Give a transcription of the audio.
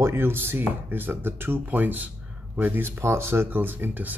What you'll see is that the 2 points where these part circles intersect.